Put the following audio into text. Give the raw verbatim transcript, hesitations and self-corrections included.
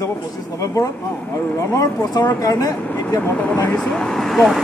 হ'ব পঁচিছ নৱেম্বৰত আৰু ৰণৰ প্ৰচাৰৰ কাৰণে এতিয়া বৰ্তমান আহিছোঁ।